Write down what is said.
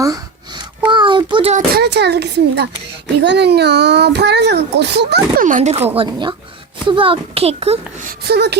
와, 예쁘죠? 차례차례 하겠습니다. 이거는요, 파란색 갖고 수박을 만들 거거든요. 수박 케이크? 수박.